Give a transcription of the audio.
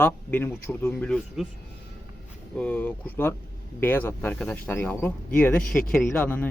Arap benim uçurduğum biliyorsunuz. Kuşlar beyaz attı arkadaşlar yavru. Diğeri de şekeriyle ananın.